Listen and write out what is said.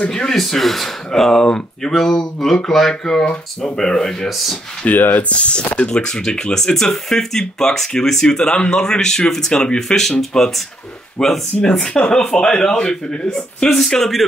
A ghillie suit. You will look like a snow bear, I guess. Yeah, it looks ridiculous. It's a $50 ghillie suit, and I'm not really sure if it's gonna be efficient, but well, Sinan's gonna find out if it is. So this is gonna be the